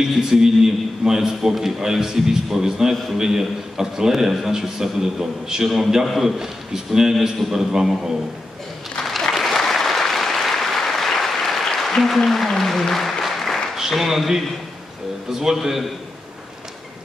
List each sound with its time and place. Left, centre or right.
0.0 s a man's voice: centre
7.2 s a man's voice: centre
7.5 s a man's voice: centre
9.3 s applause: centre
12.2 s speech: centre
13.7 s a man's voice: centre